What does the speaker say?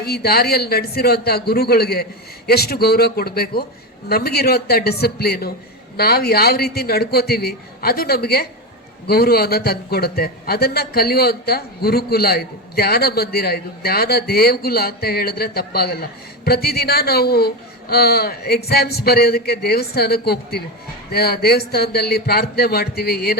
ಈ ದಾರಿಯಲ್ಲಿ ನಡೆಸಿರುವಂಥ ಗುರುಗಳಿಗೆ ಎಷ್ಟು ಗೌರವ ಕೊಡಬೇಕು. ನಮಗಿರುವಂಥ ಡಿಸಿಪ್ಲಿನು, ನಾವು ಯಾವ ರೀತಿ ನಡ್ಕೋತೀವಿ, ಅದು ನಮಗೆ ಗೌರವನ ತಂದ್ಕೊಡುತ್ತೆ. ಅದನ್ನ ಕಲಿಯುವಂಥ ಗುರುಕುಲ ಇದು, ಧ್ಯಾನ ಮಂದಿರ ಇದು, ಜ್ಞಾನ ದೇವಗುಲ ಅಂತ ಹೇಳಿದ್ರೆ ತಪ್ಪಾಗಲ್ಲ. ಪ್ರತಿದಿನ ನಾವು ಎಕ್ಸಾಮ್ಸ್ ಬರೆಯೋದಕ್ಕೆ ದೇವಸ್ಥಾನಕ್ಕೆ ಹೋಗ್ತೀವಿ, ದೇವಸ್ಥಾನದಲ್ಲಿ ಪ್ರಾರ್ಥನೆ ಮಾಡ್ತೀವಿ.